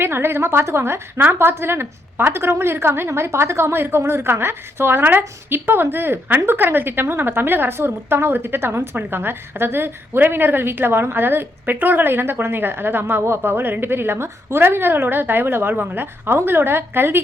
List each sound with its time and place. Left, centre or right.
0.0 s a woman's voice: right